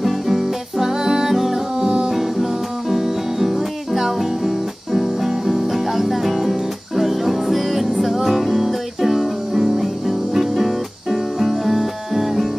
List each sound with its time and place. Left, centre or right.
0.0 s music: centre